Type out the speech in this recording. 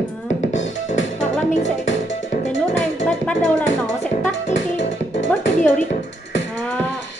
Đó. Hoặc là mình sẽ cái nút này bắt đầu là nó sẽ tắt cái bớt cái điều đi. Đó.